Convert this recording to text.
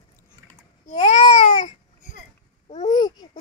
Yeah.